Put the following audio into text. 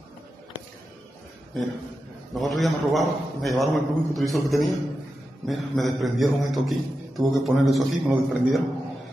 Mira, los otros días me robaron, me llevaron el único televisor que tenía. Mira, me desprendieron esto aquí. Tuve que poner eso aquí, me lo desprendieron.